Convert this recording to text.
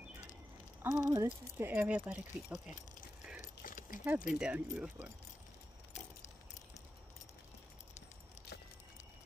Oh, this is the area by the creek. Okay. I have been down here before.